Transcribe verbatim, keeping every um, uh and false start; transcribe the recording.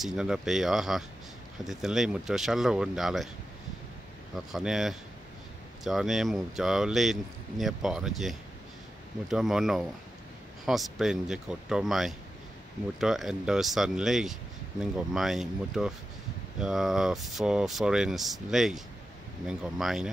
Xin nó bé ở hả, họ thì tên lấy một chỗ sát lâu đãเลย họเนี่ย cho nên một cho lênเนี่ยปอนะจี một chỗ món nổ Hot Springจะกดตัวใหม่ một chỗ Anderson Lake หนึ่งก็ไม่một chỗ uh, for Florence Lake หนึ่งก็ไม่นะ.